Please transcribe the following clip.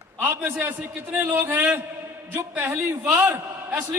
आप में से ऐसे कितने लोग हैं जो पहली बार?